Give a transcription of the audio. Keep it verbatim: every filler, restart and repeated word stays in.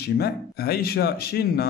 الاجتماع. عايشة شينا.